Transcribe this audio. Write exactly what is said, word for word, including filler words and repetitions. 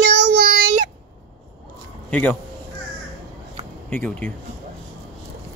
No one. Here you go. Here you go, dear.